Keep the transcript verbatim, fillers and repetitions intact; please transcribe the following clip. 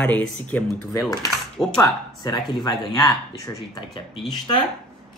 Parece que é muito veloz. Opa, será que ele vai ganhar? Deixa eu ajeitar aqui a pista.